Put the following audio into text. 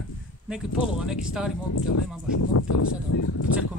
Neki polova, neki stari mobitel, nema baš ni mobitela sada, crko.